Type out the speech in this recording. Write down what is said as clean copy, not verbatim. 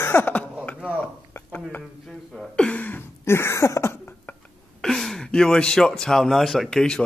Oh, no. I'm even too. You were shocked how nice that quiche was.